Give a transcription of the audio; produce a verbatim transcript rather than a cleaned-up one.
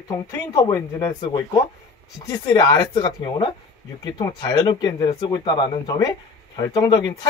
통 twin turbo 엔진을 쓰고 있고 지티쓰리 알에스 같은 경우는 육 기통 자연흡기 엔진을 쓰고 있다라는 점이 결정적인 차이.